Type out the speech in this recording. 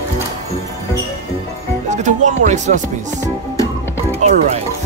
Let's get to one more extra spins. All right.